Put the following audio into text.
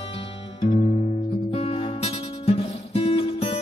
(no speech)